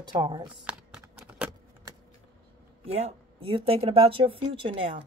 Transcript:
Taurus. Yep, you're thinking about your future now.